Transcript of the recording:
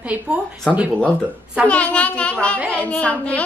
Some people loved it. Some people did love it, and some people